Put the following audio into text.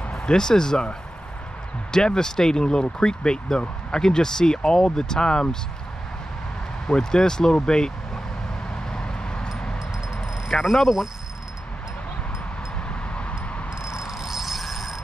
This is a devastating little creek bait though. I can just see all the times where this little bait. Got another one.